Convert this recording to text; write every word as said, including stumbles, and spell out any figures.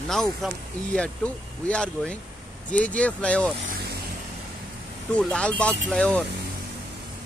Now from here to we are going J J flyover to Lal Bagh flyover.